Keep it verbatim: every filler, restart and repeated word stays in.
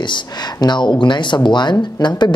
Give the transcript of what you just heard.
Nauugnay sa buwan ng Pebrero.